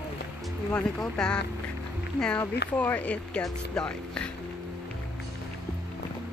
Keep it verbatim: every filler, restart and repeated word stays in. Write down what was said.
We want to go back now before it gets dark.